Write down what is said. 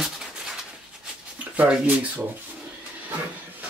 Very useful.